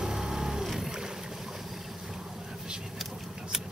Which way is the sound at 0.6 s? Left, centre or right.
Centre.